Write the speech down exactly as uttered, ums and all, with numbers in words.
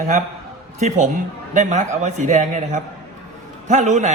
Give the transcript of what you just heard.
นะครับ ที่ผมได้ mark เอาไว้สีแดงเนี่ยนะครับ ถ้ารูไหน